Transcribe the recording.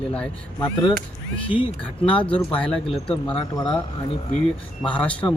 आहे. मात्र ही घटना जर पाहायला गेलं तर मराठवाडा आणि बीड महाराष्ट्रामध्ये.